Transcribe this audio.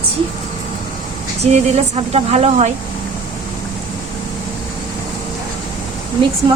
চিনি দিলে স্বাদটা ভালো হয়। মিক্স।